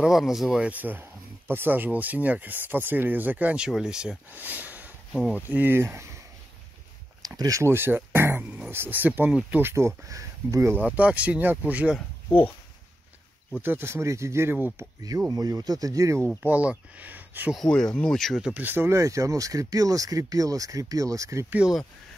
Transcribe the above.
Трава называется, подсаживал синяк, с фацелией заканчивались. Вот, и пришлось сыпануть то, что было. А так синяк уже... О! Вот это, смотрите, дерево... Ё-моё, вот это дерево упало сухое ночью. Это, представляете, оно скрипело, скрипело, скрипело, скрипело.